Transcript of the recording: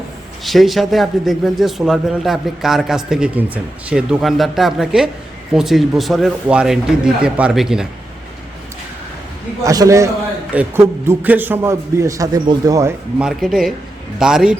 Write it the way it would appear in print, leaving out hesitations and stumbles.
সেই সাথে আপনি দেখবেন যে সোলার প্যানেলটা আপনি কার কাছ থেকে কিনছেন, সে দোকানদারটা আপনাকে 25 বছরের ওয়ারেন্টি দিতে পারবে কিনা। আসলে খুব দুঃখের সময় সাথে বলতে হয়, মার্কেটে দাড়ি।